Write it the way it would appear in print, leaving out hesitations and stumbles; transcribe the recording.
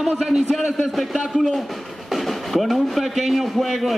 Vamos a iniciar este espectáculo con un pequeño juego.